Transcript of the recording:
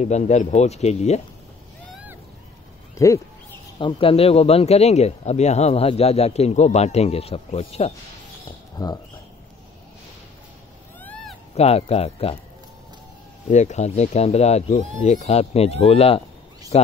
बंदर भोज के लिए। ठीक, हम कैमरे को बंद करेंगे, अब यहाँ वहाँ जा जाके इनको बांटेंगे सबको। अच्छा हाँ, का का का एक हाथ में कैमरा, जो एक हाथ में झोला। का।